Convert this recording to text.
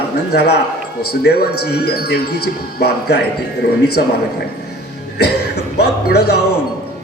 आनंद झाला. वसुदेवांची ही देवकीची बालका आहे, ती रोहिणीचा बालक आहे. मग पुढं जाऊन.